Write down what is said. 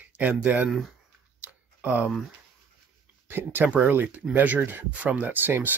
And then temporarily measured from that same